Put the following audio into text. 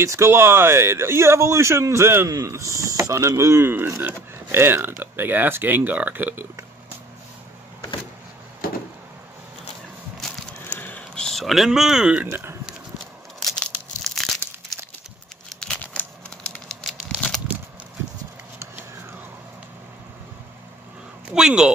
Collide, Evolutions in Sun and Moon, and a big-ass Gengar code. Sun and Moon. Wingull.